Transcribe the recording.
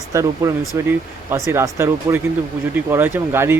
রাস্তার উপরে, মিউনিসিপ্যালিটির পাশে রাস্তার উপরে কিন্তু পুজোটি করা হয়েছে এবং গাড়ি।